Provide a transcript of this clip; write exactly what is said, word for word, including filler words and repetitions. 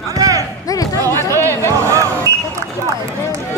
Dale, tranqui, tranqui. Está tranquila.